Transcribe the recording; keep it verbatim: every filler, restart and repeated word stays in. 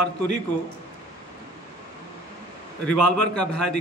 तुरी को रिवाल्वर का भय।